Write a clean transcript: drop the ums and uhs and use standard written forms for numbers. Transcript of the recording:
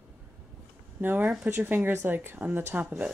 Nowhere? Put your fingers like on the top of it.